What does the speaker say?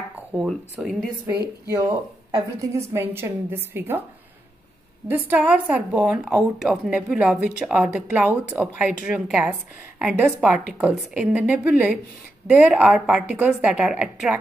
Hole. So in this way, here everything is mentioned in this figure. The stars are born out of nebula, which are the clouds of hydrogen gas and dust particles. In the nebulae, there are particles that are